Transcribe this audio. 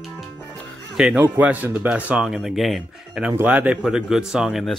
Okay, no question, the best song in the game. And I'm glad they put a good song in this.